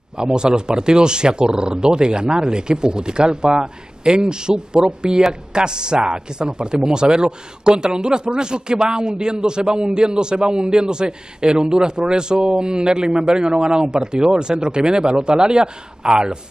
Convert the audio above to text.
Vamos a los partidos. Se acordó de ganar el equipo Juticalpa en su propia casa. Aquí están los partidos, vamos a verlo. Contra el Honduras Progreso, que va hundiéndose, va hundiéndose, va hundiéndose. El Honduras Progreso, Nerling Membreño no ha ganado un partido. El centro que viene, pelota al área. Al